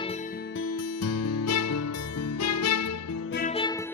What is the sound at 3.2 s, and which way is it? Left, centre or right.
Music, left.